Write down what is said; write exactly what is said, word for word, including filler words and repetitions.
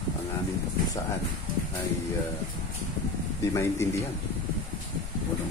Ang aming kapusaan ay uh, di maintindihan. Unang